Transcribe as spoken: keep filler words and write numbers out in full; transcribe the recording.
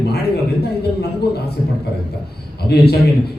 ಮಾಡಿರೋದ್ರಿಂದ ಇದನ್ನು ನಮಗೊಂದು ಆಸೆ ಪಡ್ತಾರೆ ಅಂತ. ಅದು ಹೆಚ್ಚಾಗಿ.